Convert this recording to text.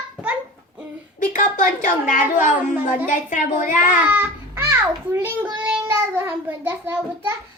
삐까번쩍 나도 한번 잘 써보자. 아, 굴링굴링 나도 한번 잘 써보자.